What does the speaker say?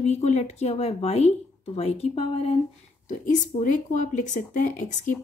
V को late किया हुआ है y, तो y की पावर n। तो इस पूरे को आप लिख सकते हैं x की।